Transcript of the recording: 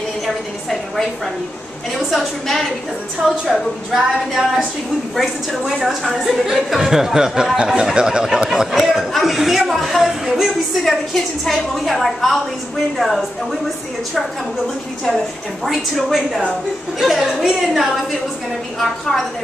And then everything is taken away from you. And it was so traumatic because a tow truck would be driving down our street. We'd be racing to the window trying to see if they come to our driveway. I mean, me and my husband, we would be sitting at the kitchen table. We had like all these windows, and we would see a truck come, and we'd look at each other and break to the window because we didn't know if it was going to be our car that they